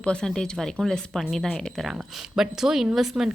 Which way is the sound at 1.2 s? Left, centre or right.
Centre.